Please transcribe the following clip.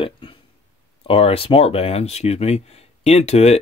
Or a smartband, excuse me, into it.